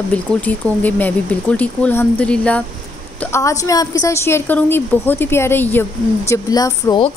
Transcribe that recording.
बिल्कुल ठीक होंगे, मैं भी बिल्कुल ठीक हूँ अल्हम्दुलिल्लाह। तो आज मैं आपके साथ शेयर करूंगी बहुत ही प्यारे जबला फ्रॉक।